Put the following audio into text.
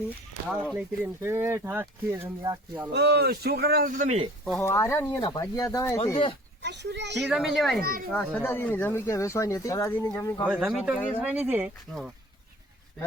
આટલે કરીને શેઠ આખી જમી આખી હાલો. ઓ, શું કરો છો તમે? ઓહો, આ રહ્યા ને એના ભાજિયા દવાય છે. શી જમીન લેવાની છે? હા, સદાજીની જમી કે વેચવાની હતી. સદાજીની જમીન. હવે જમીન તો વેચવાની છે. હા.